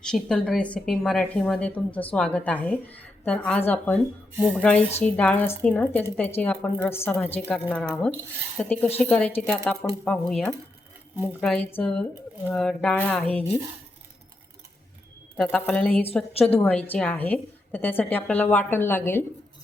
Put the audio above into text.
Sheetal recipe मराठीमध्ये तुमचं स्वागत आहे. तर आज आपण मुगडाळीची डाळ असती ना, त्याची आपण रस्सा भाजी करणार आहोत. तर ते कशी करायची ते आता आपण पाहूया. मुगडाळीचं डाळ आहे ही. तर आता आपल्याला ही स्वच्छ धुवायची आहे. तर त्यासाठी आपल्याला वाटण लागेल.